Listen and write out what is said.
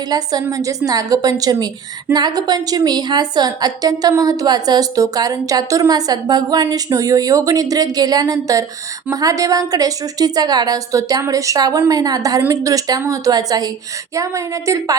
पहिला सण म्हणजेच नागपंचमी. नागपंचमी हा सण अत्यंत महत्त्वाचा असतो, कारण चातुर्मासात भगवान विष्णू योगनिद्रेत गेल्यानंतर महादेवांकडे सृष्टीचा गाडा असतो. त्यामुळे श्रावण महिना धार्मिकदृष्ट्या महत्त्वाचा आहे. या महिन्यातील.